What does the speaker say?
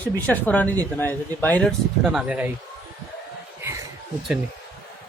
বিশ্বাস করানি যেত না যদি বাইরের চিত্রটা না দেখাই, বুঝছেন নি?